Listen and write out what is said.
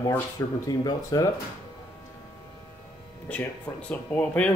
Mark serpentine belt setup. Champ front sump oil pan.